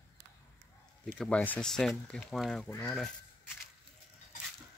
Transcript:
Thì các bạn sẽ xem cái hoa của nó đây.